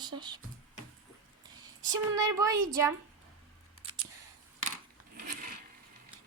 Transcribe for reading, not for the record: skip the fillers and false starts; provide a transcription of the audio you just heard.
Şimdi bunları boyayacağım.